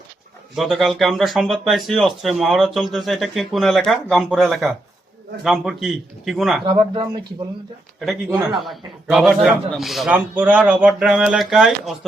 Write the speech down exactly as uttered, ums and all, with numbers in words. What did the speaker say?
গতকালকে আমরা সংবাদ পাইছি অস্ত্রের মহড়া চলতেছে। এটা কি কোন এলাকা? রামপুর এলাকা। রামপুর কি কি গুণা? রাবার ড্রাম না কি বলেন এটা? এটা কি গুণা? Rubber drum. Rampura rubber drum এলাকায় অস্ত্র।